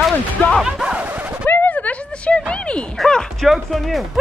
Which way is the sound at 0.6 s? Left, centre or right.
Centre.